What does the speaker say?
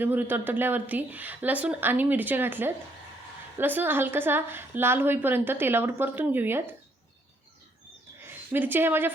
मोहरी तडतडल्यावरती लसूण आणि मिरच्या घातल्यात. लसूण हलकासा लाल होईपर्यंत तेलावर परतून घेऊयात. मिरच्या ह्या माझ्या.